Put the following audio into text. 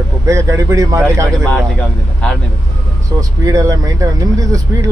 ಬೇಗ ಗಡಿಬಿಡಿ ಮಾಡ್ಲಿಕ್ಕೆ ಆಗುದಿಲ್ಲ. ಮಾಡ್ಲಿಕ್ಕೆ ಆಗುದಿಲ್ಲ, ತಾಳ್ಮೆ ಬೇಕು ಸರ್. ಸೊ ಸ್ಪೀಡ್ ಎಲ್ಲ ಮೇಂಟೈನ್. ನಿಮ್ದು ಇದು ಸ್ಪೀಡ್.